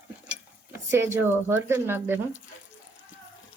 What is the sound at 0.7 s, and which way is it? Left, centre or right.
Speech, centre.